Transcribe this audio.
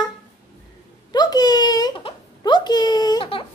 টুকি টুকি।